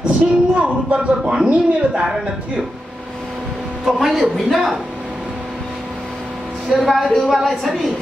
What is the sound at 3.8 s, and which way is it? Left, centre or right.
Speech, centre.